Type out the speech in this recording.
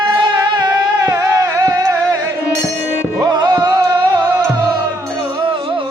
ও।